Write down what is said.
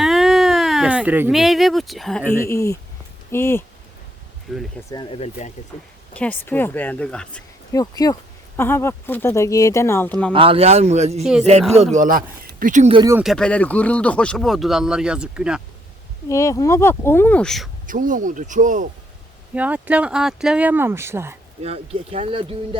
Ha, Kestire gibi. Meyve bu. Ha, Evet. iyi iyi. İyi. Böyle kesen evvel ben keseyim. Kes bu yok. Tozu beğendi kalsın. Yok yok. Aha bak burada da G'den aldım ama. Ağlayan mı? Zebil oluyorlar. Bütün görüyorum tepeleri kırıldı, hoşa oldu dallar yazık günah. Buna bak olmuş. Çok oldu çok. Ya atlayamamışlar. Ya kendiler düğünde.